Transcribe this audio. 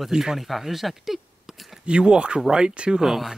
With a 25. It was like, ding. You walked right to him. Oh, I